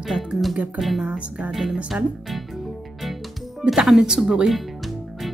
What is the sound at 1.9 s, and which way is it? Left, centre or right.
Speech, right.